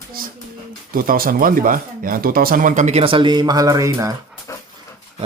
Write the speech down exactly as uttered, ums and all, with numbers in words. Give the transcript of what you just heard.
two thousand one, di ba? Yan, two thousand one kami kinasal ni Mahal na Reyna.